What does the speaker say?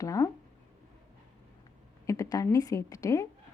இப்போ தண்ணி சேர்த்துட்டு.